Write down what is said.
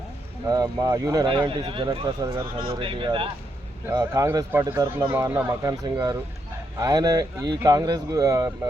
మా union INTUC Janak Prasad గారు, సంజయ్ రెడ్డి గారు, కాంగ్రెస్ పార్టీ తరఫున మా అన్న మకాన్ సింగ్ గారు, ఆయన ఈ కాంగ్రెస్.